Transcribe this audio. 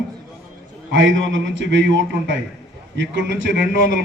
500 నుంచి 1000 ఓట్లు ఉంటాయి. ఇక్కడ నుంచి 200.